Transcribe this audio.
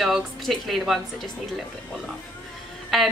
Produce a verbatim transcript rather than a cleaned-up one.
Dogs, particularly the ones that just need a little bit more love. Um,